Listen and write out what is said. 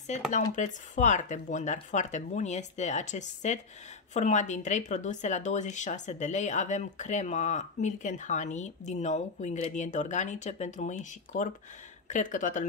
Set la un preț foarte bun, dar foarte bun este acest set format din 3 produse la 26 de lei. Avem crema Milk and Honey, din nou, cu ingrediente organice pentru mâini și corp. Cred că toată lumea